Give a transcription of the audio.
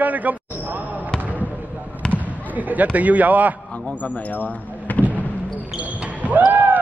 你咁一定要有啊！阿安今日有啊。